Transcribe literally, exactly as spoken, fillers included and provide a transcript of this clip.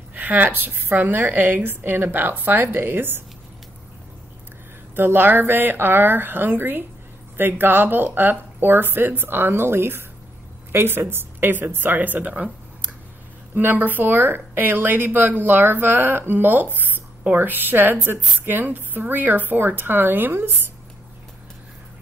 Hatch from their eggs in about five days. The larvae are hungry. They gobble up orphids on the leaf. Aphids, aphids, sorry, I said that wrong. Number four, a ladybug larva molts or sheds its skin three or four times.